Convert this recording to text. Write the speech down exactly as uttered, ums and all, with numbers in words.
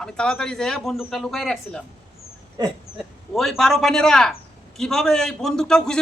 আমি তাড়াতাড়ি যেয়ে বন্দুকটা লুকাই রাখছিলাম। ওই বারো পানেরা কিভাবে এই বন্দুকটাও খুঁজে।